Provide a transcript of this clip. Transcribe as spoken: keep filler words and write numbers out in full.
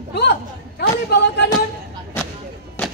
Dua kali balok kanan.